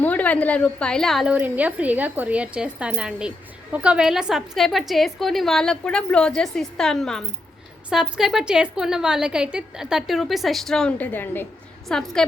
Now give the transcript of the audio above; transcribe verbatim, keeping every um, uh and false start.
మూడు వందల రూపాయలు ఆల్ ఓవర్ ఇండియా ఫ్రీగా కొరియర్ చేస్తానండి. ఒకవేళ సబ్స్క్రైబర్ చేసుకొని వాళ్ళకు కూడా బ్లౌజెస్ ఇస్తాను మ్యామ్. సబ్స్క్రైబర్ చేసుకున్న వాళ్ళకైతే thirty rupees extra ఉంటుందండి. సబ్స్క్రైబ్.